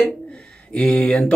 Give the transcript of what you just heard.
Y entonces.